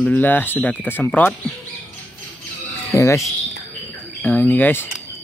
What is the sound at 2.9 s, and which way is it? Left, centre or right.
Speech, left.